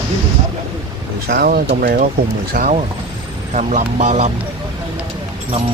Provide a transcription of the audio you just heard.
16 trong đây có khung 16 25, 35, 50.